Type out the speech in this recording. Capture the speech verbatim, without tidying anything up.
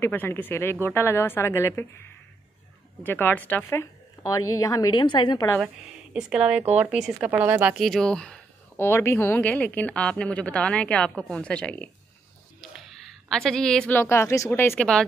Percent की cell है। ये गोटा लगा हुआ सारा गले पे, जैकार्ड स्टफ़ है और ये यहाँ मीडियम साइज़ में पड़ा हुआ है। इसके अलावा एक और पीस इसका पड़ा हुआ है, बाकी जो और भी होंगे लेकिन आपने मुझे बताना है कि आपको कौन सा चाहिए। अच्छा जी, ये इस ब्लॉग का आखिरी सूट है। इसके बाद।